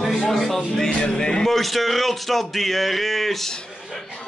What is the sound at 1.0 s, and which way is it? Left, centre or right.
Speech, left.